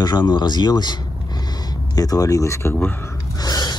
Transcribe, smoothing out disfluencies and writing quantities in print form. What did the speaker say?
Даже оно разъелось и отвалилось как бы.